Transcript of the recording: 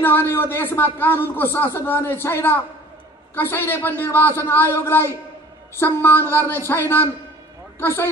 किनभने यो देशमा कानुनको शासन रहने छैन। कसैले पनि निर्वाचन आयोगलाई सम्मान गर्ने छैनन्। कसैले।